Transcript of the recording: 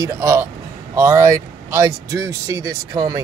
Up. All right, I do see this coming.